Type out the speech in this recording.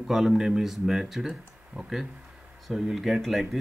Column name is merged. Okay, so you'll get like this.